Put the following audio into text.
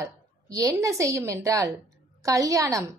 என்ன செய்யும் என்றால் கல்யாணம்.